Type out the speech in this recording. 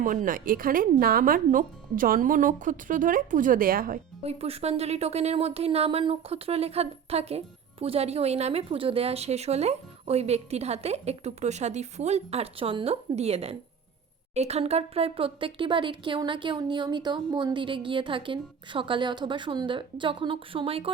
এমন নয়, এখানে নাম আর জন্ম নক্ষত্র ধরে পুজো দেয়া হয়। ওই পুষ্পাঞ্জলি টোকেনের মধ্যেই নাম আর নক্ষত্র লেখা থাকে। পূজারি ওই নামে পুজো দেওয়া শেষ হলে ওই ব্যক্তির হাতে একটু প্রসাদী ফুল আর চন্দন দিয়ে দেন। এখানকার প্রায় প্রত্যেকটি বাড়ির কেউ না কেউ নিয়মিত মন্দিরে গিয়ে থাকেন, সকালে অথবা সন্ধ্যে, যখন হোক সময় করে।